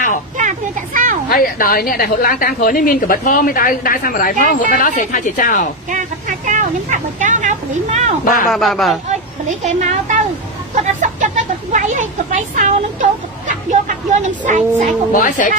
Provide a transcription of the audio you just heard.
ចា ទ្វារចាក់សោ ហើយដោយអ្នកដែលរត់ឡើងតាមក្រោយនេះ មានកាំបិតផង មានដាវសាមរ៉ៃផង រត់មកដល់ស្រែកថាជាចោរ។ ចា គាត់ថាចោរ ខ្ញុំថាបើចោរហៅប៉ូលីសមក។ បាទបាទបាទ អើយ ប៉ូលីសគេមកទៅ គាត់អត់សុខចិត្តទេ គាត់វាយ ហើយគាត់វាយសោនឹងចូល គាត់កាប់យកកាប់យក ខ្ញុំស្រែកស្រែក បងស្រែក។